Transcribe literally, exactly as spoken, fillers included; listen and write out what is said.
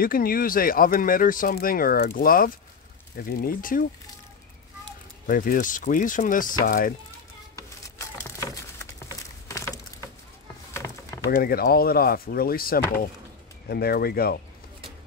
You can use a oven mitt or something or a glove if you need to. But if you just squeeze from this side, we're gonna get all that off really simple, and there we go.